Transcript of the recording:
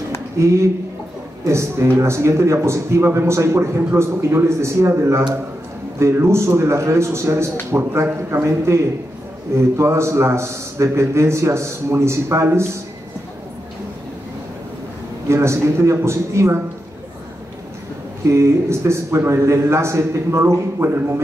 Y en la siguiente diapositiva vemos ahí, por ejemplo, esto que yo les decía del uso de las redes sociales por prácticamente todas las dependencias municipales. Y en la siguiente diapositiva, que este es, bueno, el enlace tecnológico en el momento.